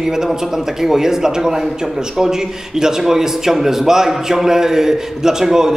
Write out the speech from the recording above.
Nie wiadomo, co tam takiego jest, dlaczego ona im ciągle szkodzi i dlaczego jest ciągle zła i ciągle dlaczego.